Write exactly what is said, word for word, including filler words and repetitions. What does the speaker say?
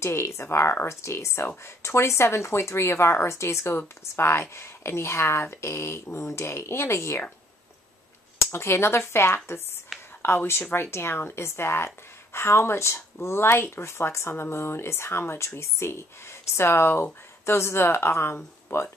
Days of our Earth days. So twenty-seven point three of our Earth days goes by, and you have a moon day and a year. Okay, another fact that's uh, we should write down is that how much light reflects on the moon is how much we see. So those are the um, what